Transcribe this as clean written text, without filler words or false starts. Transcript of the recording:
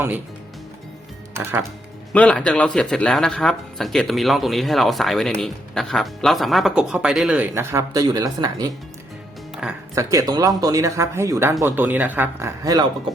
องนี้ นะครับ เมื่อหลังจากเราเสียบเสร็จแล้วนะครับ สังเกตจะมีร่องตรงนี้ให้เราเอาสายไว้ในนี้นะครับ เราสามารถประกบเข้าไปได้เลยนะครับ จะอยู่ในลักษณะนี้ สังเกตตรงร่องตัวนี้นะครับ ให้อยู่ด้านบนตัวนี้นะครับให้เราประกบ